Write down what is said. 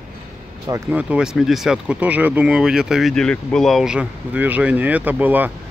Так, ну эту 80-ку тоже, я думаю, вы где-то видели, была уже в движении. Это была.